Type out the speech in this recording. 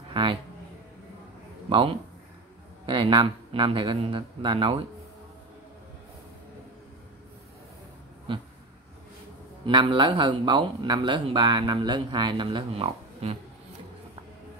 2, 4, cái này 5, 5 thì chúng ta nối 5 lớn hơn 4, 5 lớn hơn 3, 5 lớn hơn 2, 5 lớn hơn 1.